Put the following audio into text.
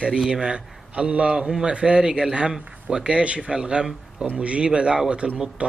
كريما. اللهم فارج الهم وكاشف الغم ومجيب دعوة المضطر.